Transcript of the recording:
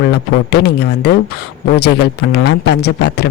போட்டு நீங்கள் வந்து பூஜைகள் பண்ணலாம். பஞ்சபாத்திரம்.